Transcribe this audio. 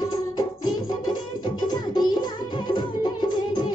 देश विदेश की जाति आए रे बोले जय।